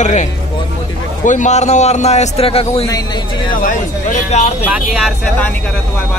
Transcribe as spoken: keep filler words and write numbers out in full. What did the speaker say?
कर रहे हैं, कोई मारना वारना इस तरह का कोई नहीं नहीं नहीं, बड़े प्यार से। बाकी यार शैतानी करे तो।